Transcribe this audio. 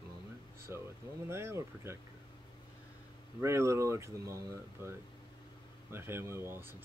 The moment. So at the moment I am a protector. Very little to the moment, but my family will also.